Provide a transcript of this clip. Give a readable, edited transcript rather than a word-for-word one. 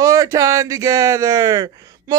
More time together.